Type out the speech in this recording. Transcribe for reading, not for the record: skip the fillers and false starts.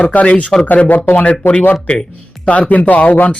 সরকার, এই সরকারের বর্তমানের পরিবর্তে তার কিন্তু আহ্বান।